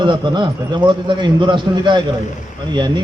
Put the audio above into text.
जातं ना, त्याच्यामुळे तिथं काही हिंदू राष्ट्राची काय गरज आहे? आणि यांनी.